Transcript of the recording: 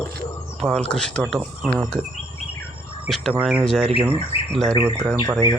പാവൽ കൃഷിത്തോട്ടം നിങ്ങൾക്ക് ഇഷ്ടമായെന്ന് വിചാരിക്കുന്നു. എല്ലാവരും അഭിപ്രായം പറയുക.